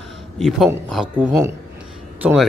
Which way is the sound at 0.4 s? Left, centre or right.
Centre.